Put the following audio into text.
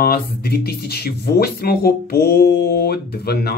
З 2008 по 12.